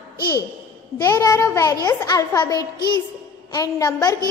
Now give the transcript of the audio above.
A. There are various alphabet keys and number keys.